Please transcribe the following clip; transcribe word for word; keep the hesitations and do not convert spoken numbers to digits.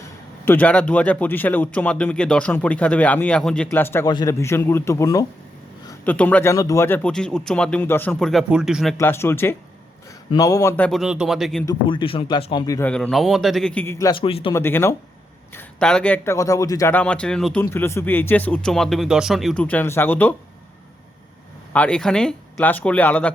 তো যারা দু হাজার পঁচিশ সালে উচ্চ মাধ্যমিকে দর্শন পরীক্ষা দেবে, আমি এখন যে ক্লাসটা করি সেটা ভীষণ গুরুত্বপূর্ণ। তো তোমরা জানো দু হাজার পঁচিশ উচ্চ মাধ্যমিক দর্শন পরীক্ষা ফুল টিউশনের ক্লাস চলছে। নবম অধ্যায় পর্যন্ত তোমাদের কিন্তু ফুল tuition class complete হয়ে গেল। নবম অধ্যায় থেকে কী কী ক্লাস করেছি তোমরা দেখে নাও। তার আগে একটা কথা বলছি, যারা আমার চ্যানেল নতুন, ফিলোসফি এইচএস উচ্চ মাধ্যমিক দর্শন ইউটিউব চ্যানেলে স্বাগত। আর এখানে ক্লাস করলে আলাদা।